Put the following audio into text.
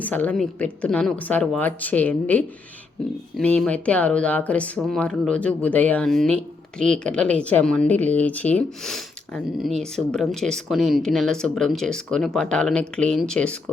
అలా మీకు పెడుతున్నాను, ఒకసారి వాచ్ చేయండి. మేమైతే ఆ రోజు ఆఖరి సోమవారం రోజు ఉదయాన్నే 3 కల్లా లేచామండి. లేచి అన్నీ శుభ్రం చేసుకొని, ఇంటి నెల శుభ్రం చేసుకొని, పటాలని క్లీన్ చేసుకొని.